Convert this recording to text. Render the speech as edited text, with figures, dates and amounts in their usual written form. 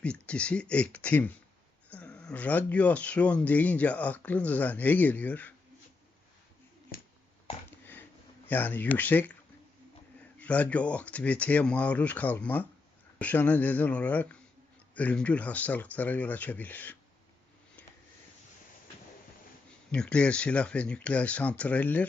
Bitkisi ektim. Radyasyon deyince aklınıza ne geliyor? Yani yüksek radyoaktiviteye maruz kalma radyasyona neden olarak ölümcül hastalıklara yol açabilir. Nükleer silah ve nükleer santraller.